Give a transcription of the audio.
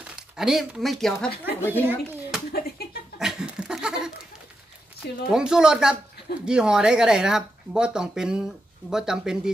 อันนี้ไม่เกี่ยวครับเอาไปทิ้งครับ ชูรส ผงชูรสครับ ยี่ห้อใดก็ได้นะครับบ่จำเป็นที่